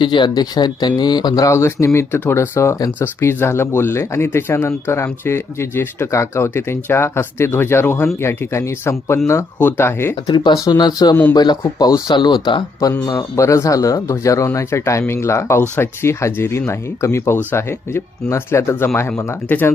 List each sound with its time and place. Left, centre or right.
0.0 s speech: left
1.5 s speech: left
10.2 s speech: left
12.1 s speech: left
13.3 s speech: left